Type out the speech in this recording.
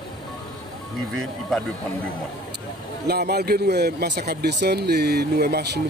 Prive, li pa depann de mwen. La, malgre nou wè masak ap desann, e nou wè machin.